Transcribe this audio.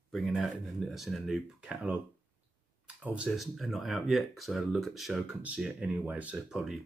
Bringing out that's in a new catalogue. Obviously, it's not out yet because I had a look at the show, couldn't see it anyway, so probably